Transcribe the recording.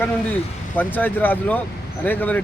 నుండి పంచాయతీరాజ్లో అనేకమైన.